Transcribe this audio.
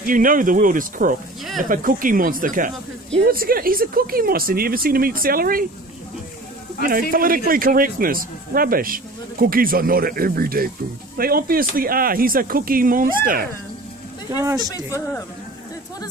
You know the world is crook. Yeah. If a cookie monster cut. Well, what's he gonna, he's a cookie monster. You ever seen him eat celery? You know, politically correctness. Rubbish. Cookies are not an everyday food. They obviously are. He's a cookie monster. Yeah. They have to be for him. That's what